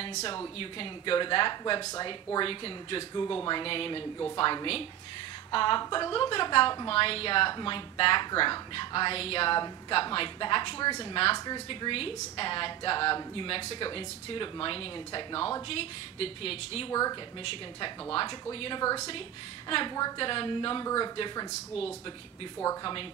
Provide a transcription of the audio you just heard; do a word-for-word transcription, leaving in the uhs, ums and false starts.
And so you can go to that website, or you can just Google my name and you'll find me. Uh, but a little bit about my, uh, my background. I um, got my bachelor's and master's degrees at um, New Mexico Institute of Mining and Technology, did P H D work at Michigan Technological University, and I've worked at a number of different schools before coming